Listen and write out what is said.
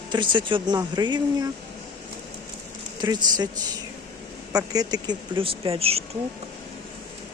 31 гривня, 30 пакетиків плюс 5 штук.